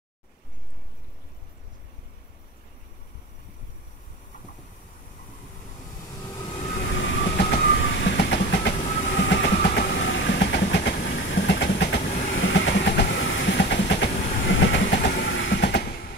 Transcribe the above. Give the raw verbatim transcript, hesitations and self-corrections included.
(no speech)